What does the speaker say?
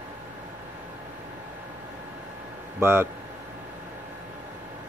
But